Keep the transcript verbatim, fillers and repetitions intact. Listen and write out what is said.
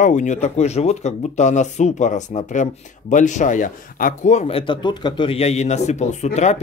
У нее такой живот, как будто она супоросна, прям большая. А корм это тот, который я ей насыпал с утра.